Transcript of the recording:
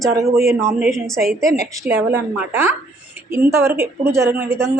జరగబోయే నామినేషన్స్ అయితే next level అనమాట. ఇంతవరకు ఎప్పుడు జరగని విధంగా.